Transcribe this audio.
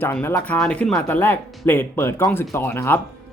จังนะราคาเนี่ยขึ้นมาตอนแรก rate เปิดกล้องศึกต่อนะครับ